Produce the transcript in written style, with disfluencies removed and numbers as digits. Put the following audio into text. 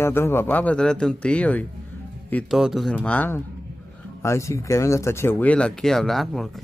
No tenés papá, pues tráete un tío y todos tus hermanos. Ahí sí que venga hasta Chihuahua aquí a hablar, porque.